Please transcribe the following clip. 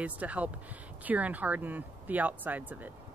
To help cure and harden the outsides of it.